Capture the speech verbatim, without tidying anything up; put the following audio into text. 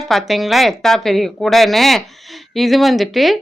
பார்த்தீங்களா எத்தா பெரிய கூடைன்னு. இது வந்துட்டு.